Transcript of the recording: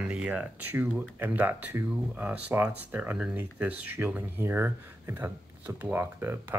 The two M.2 slots, they're underneath this shielding here. I think that's to block the